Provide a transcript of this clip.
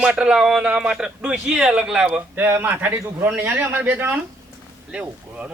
માટે લાવો અને આ માટે ડોશી અલગ લાવે. તે માથાથી ઉઘરો નહીં આલે અમારે બે જણાનું. એટલે ઉકળવાનું.